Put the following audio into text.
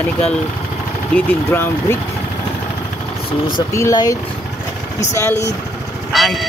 Mechanical leading drum brake. So sa taillight is LED. Ay.